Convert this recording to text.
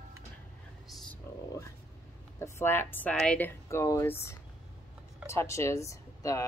So the flat side touches the